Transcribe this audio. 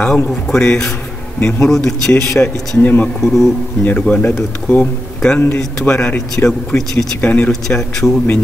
Aho nguko rero ni inkuru dukesha ikinyamakuru inyarwanda.com, kandi tubararikira gukurikira ikiganiro cyacu Menya.